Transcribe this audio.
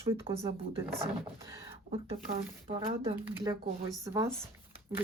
Швидко забудеться. От така порада для когось з вас.